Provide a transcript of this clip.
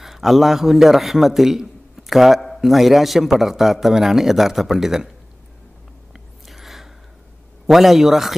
അള്ളാഹുവിന്റെ റഹ്മത്തിൽ നൈരാശ്യം പടർത്താത്തവനാണ് യഥാർത്ഥ പണ്ഡിതൻ. വല.